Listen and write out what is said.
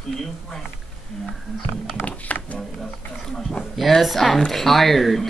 To you. Right. You know, and so you can, yeah, that's a much better. Yes, I'm tired.